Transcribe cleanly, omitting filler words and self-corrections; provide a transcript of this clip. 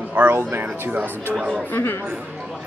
Our old band in 2012. Mm-hmm.